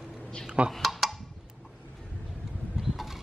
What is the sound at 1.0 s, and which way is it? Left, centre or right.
Tick-tock, centre.